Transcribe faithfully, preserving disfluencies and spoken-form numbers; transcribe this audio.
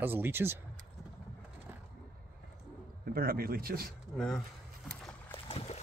Those leeches? It better not be leeches. No.